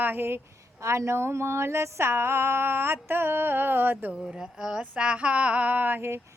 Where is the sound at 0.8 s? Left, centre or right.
Right.